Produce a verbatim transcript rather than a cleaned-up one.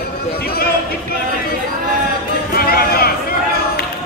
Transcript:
Keep going, keep going.